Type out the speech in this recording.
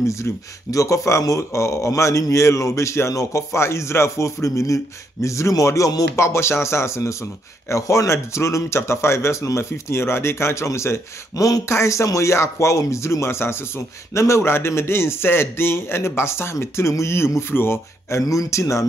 Misraim. Nti ɔkɔfaa mo ɔmaa ne nua Aaron ɔbɛhyia no, ɔkɔfaa Israelfoɔ firi Misraim a ɔde wɔn ba bɔhyɛ asase no so no. Ɛhɔ na Deuteronomy chapter 5 verse number 15, Awurade ka kyerɛ wɔn sɛ, monkae sɛ moyɛ akoa wɔ Misraim asase so, na m'Awurade mede nsa ɛden ne basa metene mu yii mu firi hɔ. Ɛno nti na.